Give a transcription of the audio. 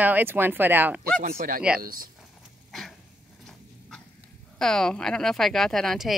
No, it's 1 foot out. It's 1 foot out, you lose. Oh, I don't know if I got that on tape.